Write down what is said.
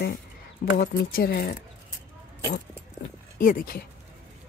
बहुत नीचे रहे। ये देखिए।